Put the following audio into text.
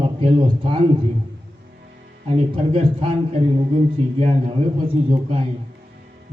આ પહેલું સ્થાન થયું અને પ્રગટ સ્થાન કરીને ઉગમસિંહ ગયા. હવે પછી જો કાંઈ.